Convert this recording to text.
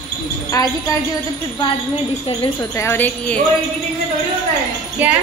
आज ही कर दिया तो फिर बाद में डिस्टर्बेंस होता है। और एक ये वो एक ही दिन में थोड़ी होता है। क्या?